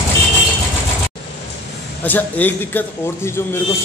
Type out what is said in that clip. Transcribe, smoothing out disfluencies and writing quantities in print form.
अच्छा, एक दिक्कत और थी जो मेरे को।